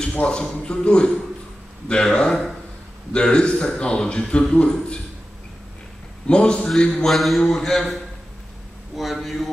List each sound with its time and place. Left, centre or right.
0.0 s a man's voice: centre
6.2 s a man's voice: centre
7.1 s a man's voice: centre